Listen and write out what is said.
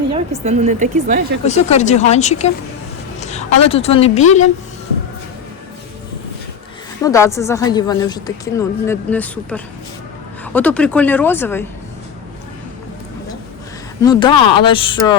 Якісно, ну не такі, знаєш, як Ось кардіганчики. Але тут вони білі. Ну так, да, це взагалі вони вже такі, ну, не супер. Ото прикольний розовий. Ну да, але ж.